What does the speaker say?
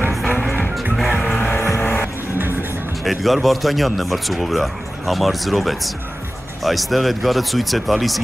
Էդգար Վարդանյանն է մրցուղու վրա, համար 06։ Այստեղ Էդգարը ցույց է տալիս։